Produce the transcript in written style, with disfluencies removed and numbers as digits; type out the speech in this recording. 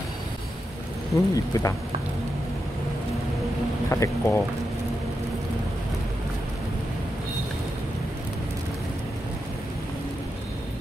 이쁘다. 다 됐고.